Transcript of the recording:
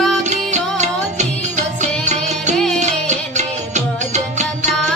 ભાગ્યો જીવ છે રે, એને ભજન.